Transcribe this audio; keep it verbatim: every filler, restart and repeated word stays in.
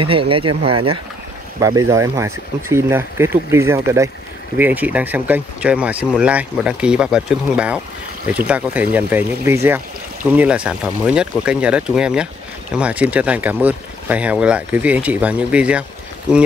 Liên hệ ngay cho em Hòa nhé. Và bây giờ em Hòa cũng xin kết thúc video tại đây. Quý vị anh chị đang xem kênh cho em Hòa xin một like, một đăng ký và bật chuông thông báo để chúng ta có thể nhận về những video cũng như là sản phẩm mới nhất của kênh Nhà Đất chúng em nhé. Em Hòa xin chân thành cảm ơn và hẹn gặp lại quý vị anh chị vào những video cũng như.